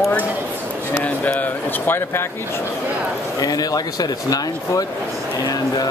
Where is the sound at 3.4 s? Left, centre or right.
Left.